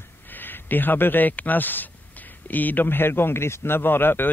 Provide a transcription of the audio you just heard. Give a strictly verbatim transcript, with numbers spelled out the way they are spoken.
Det har beräknats i de här gånggrifterna vara.